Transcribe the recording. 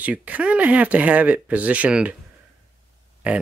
You kind of have to have it positioned at an